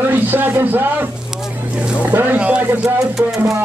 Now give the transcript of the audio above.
30 seconds out. 30 seconds out from.